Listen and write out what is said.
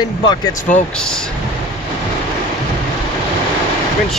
In buckets, folks.